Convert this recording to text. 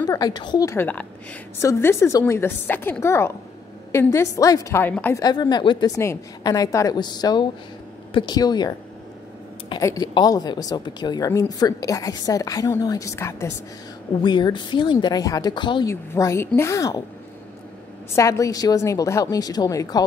I told her that. So this is only the second girl in this lifetime I've ever met with this name. And I thought it was so peculiar. All of it was so peculiar. I mean, I said, I don't know, I just got this weird feeling that I had to call you right now. Sadly, she wasn't able to help me. She told me to call